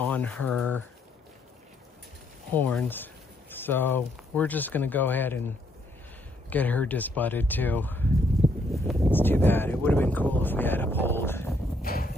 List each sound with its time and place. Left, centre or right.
0.0 s speech: centre
2.5 s speech: centre
6.5 s speech: centre
8.7 s speech: centre
9.1 s speech: centre
11.8 s a sound: left